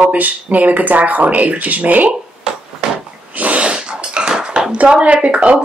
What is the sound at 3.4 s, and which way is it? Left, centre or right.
Speech, right.